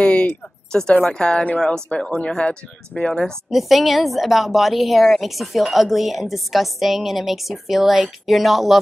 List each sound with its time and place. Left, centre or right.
0.0 s a sound: centre
0.7 s a woman's voice: centre
3.4 s a woman's voice: centre